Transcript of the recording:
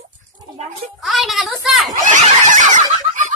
Ay, mga loser!